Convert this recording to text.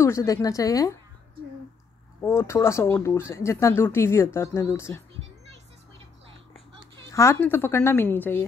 दूर से देखना चाहिए, वो थोड़ा सा और दूर से, जितना दूर टीवी होता है उतने दूर से। हाथ में तो पकड़ना भी नहीं चाहिए।